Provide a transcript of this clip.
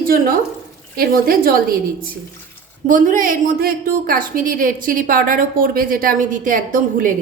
জন্য এর মধ্যে জল দিয়ে দিচ্ছি। বন্ধুরা, এর মধ্যে একটু কাশ্মীরি রেড চিলি পাউডারও পড়বে, যেটা আমি দিতে একদম ভুলে গেছি।